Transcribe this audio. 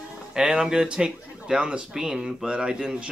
And I'm gonna take down this bean, but I didn't.